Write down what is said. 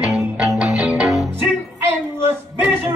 To endless misery.